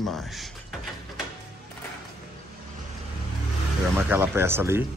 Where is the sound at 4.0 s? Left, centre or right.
Centre.